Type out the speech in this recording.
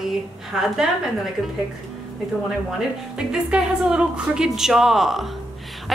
Had them, and then I could pick like the one I wanted. Like this guy has a little crooked jaw. I